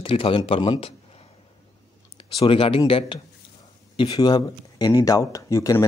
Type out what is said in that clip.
3000 per month. So regarding that, if you have any doubt, you can